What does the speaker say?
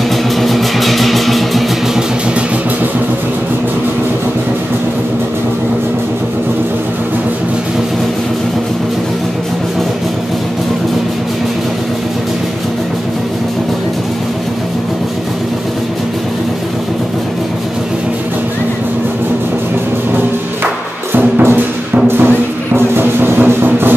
(no speech)